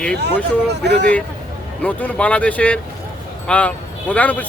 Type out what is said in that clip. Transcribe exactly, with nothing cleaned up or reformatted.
এই বৈষম্য বিরোধী নতুন বাংলাদেশের প্রধান।